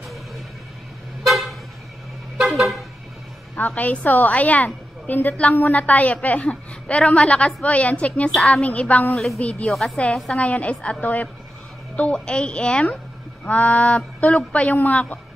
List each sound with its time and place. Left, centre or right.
1.2 s vehicle: centre
3.5 s a woman's voice: left
8.3 s a woman's voice: centre
8.6 s a woman's voice: centre
9.1 s a woman's voice: centre
9.4 s a woman's voice: centre
9.7 s a woman's voice: centre
10.4 s a woman's voice: centre